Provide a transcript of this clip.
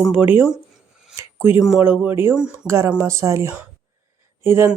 പൊടിയും കുരുമുളക് പൊടിയും ഗരം മസാലയും. ഇതെന്താ?